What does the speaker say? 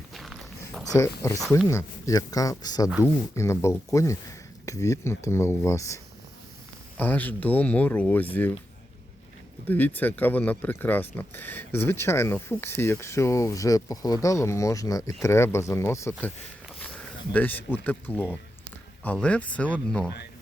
Це рослина, яка в саду і на балконі квітнутиме у вас аж до морозів. Дивіться, яка вона прекрасна. Звичайно, фуксії, якщо вже похолодало, можна і треба заносити десь у тепло. Але все одно.